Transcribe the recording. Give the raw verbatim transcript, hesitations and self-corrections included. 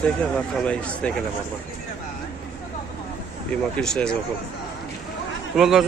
Stenka va hamma stenkalar bor. Bemalol kelishlaringiz mumkin. Hurmatli.